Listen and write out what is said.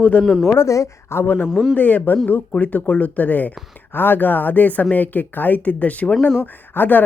ನೋಡದೆ ಅವನ ಮುಂದೆಯೇ ಬಂದು ಕುಳಿತುಕೊಳ್ಳುತ್ತದೆ. ಆಗ ಅದೇ ಸಮಯಕ್ಕೆ ಕಾಯುತ್ತಿದ್ದ ಶಿವಣ್ಣನು ಅದರ.